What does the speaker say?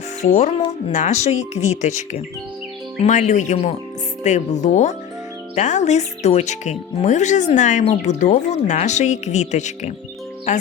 Форму нашої квіточки. Малюємо стебло та листочки. Ми вже знаємо будову нашої квіточки. А